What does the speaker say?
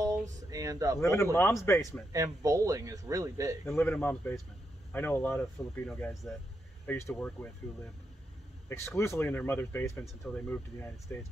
And living in mom's basement. And bowling is really big. And living in mom's basement. I know a lot of Filipino guys that I used to work with who lived exclusively in their mother's basements until they moved to the United States.